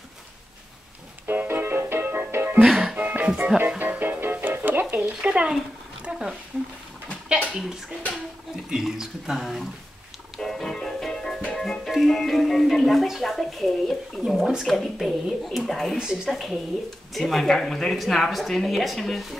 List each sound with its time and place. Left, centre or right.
1.2 s music: right
2.6 s music: centre
3.0 s music: right
5.0 s speech: centre
6.1 s a sound: centre
7.5 s speech: centre
10.3 s music: centre
14.7 s speech: centre